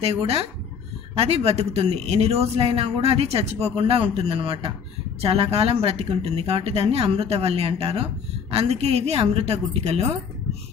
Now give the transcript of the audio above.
కూడా అది బతుకుతుంది. ఎన్ని రోజులైనా కూడా అది చచ్చిపోకుండా ఉంటుందన్నమాట. చాలా కాలం బ్రతికుంటుంది కాబట్టి దాన్ని అమృతవల్లి అంటారు. అందుకే ఇవి అమృత గుట్టికలు.